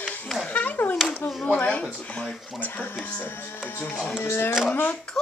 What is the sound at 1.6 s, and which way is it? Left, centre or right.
Speech, left.